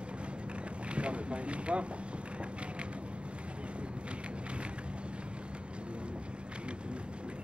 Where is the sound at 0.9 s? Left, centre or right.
Right.